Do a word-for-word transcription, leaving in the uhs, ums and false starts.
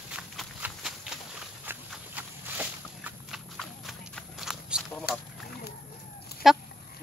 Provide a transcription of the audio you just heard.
Tok.